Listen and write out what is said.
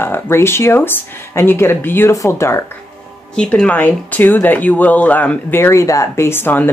ratios, and you get a beautiful dark. Keep in mind too that you will vary that based on the